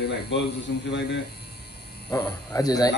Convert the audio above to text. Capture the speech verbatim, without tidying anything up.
They like bugs or some shit like that? Uh-uh. I just ain't.